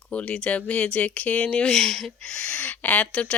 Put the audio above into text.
কলিজা ভেজে খেয়ে নেবে। এতটা।